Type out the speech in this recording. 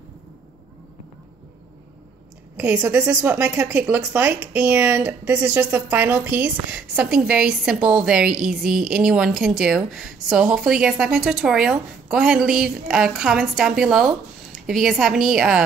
Okay, so this is what my cupcake looks like, and this is just the final piece. Something very simple, very easy, anyone can do. So hopefully you guys like my tutorial. Go ahead and leave comments down below. If you guys have any